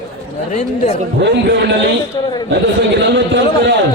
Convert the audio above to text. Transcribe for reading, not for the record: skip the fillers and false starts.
Home ground ನಲ್ಲಿ ಅದರ ಸಂಖ್ಯೆ 44ರ.